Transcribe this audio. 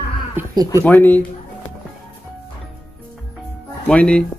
Mohini, Mohini.